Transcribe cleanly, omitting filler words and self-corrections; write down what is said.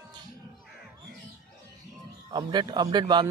Update बाद।